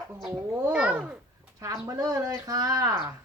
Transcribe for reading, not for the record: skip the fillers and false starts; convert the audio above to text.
โอ้โห ชามเบ้อเร่อเลยค่ะ